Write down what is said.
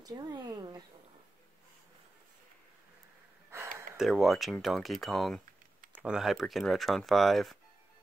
Doing? They're watching Donkey Kong on the Hyperkin Retron 5.